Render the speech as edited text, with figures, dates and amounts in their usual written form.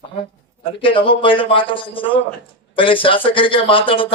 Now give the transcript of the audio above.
ಅದಕ್ಕೆ ನಮಗ್ ಪೈಲೆ ಮಾತಾಡಂದ್ರು, ಪೈಲೆ ಶಾಸಕರಿಗೆ ಮಾತಾಡ.